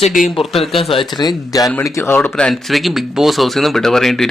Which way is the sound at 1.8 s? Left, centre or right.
Left.